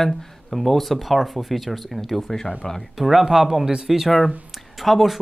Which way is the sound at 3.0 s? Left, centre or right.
Centre.